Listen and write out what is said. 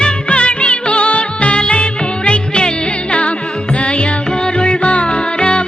பணிவோர் தலைமுறைக்கெல்லாம் தயவருள்வார்.